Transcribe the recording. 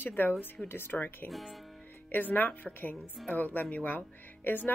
To those who destroy kings. It is not for kings, O Lemuel. It is not.